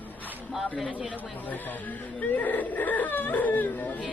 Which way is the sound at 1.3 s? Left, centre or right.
Left.